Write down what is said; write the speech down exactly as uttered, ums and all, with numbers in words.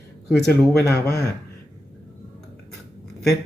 คือจะรู้เวลาว่า เซต